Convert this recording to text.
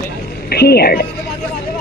Cleared.